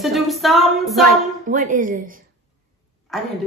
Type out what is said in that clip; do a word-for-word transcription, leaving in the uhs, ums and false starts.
To do some, some. Like, what is this? I didn't do.